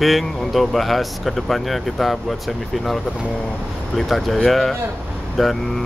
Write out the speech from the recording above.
Untuk bahas kedepannya kita buat semifinal ketemu Pelita Jaya dan.